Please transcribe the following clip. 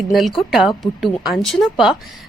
Signal ಕೊಟ್ಟ ಪುಟ್ಟು ಅಂಜನಪ್ಪ.